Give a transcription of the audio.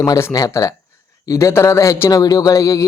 ಮಾಡಿ ಸ್ನೇಹಿತರೆ. ಇದೇ ಥರದ ಹೆಚ್ಚಿನ ವಿಡಿಯೋಗಳಿಗೆ.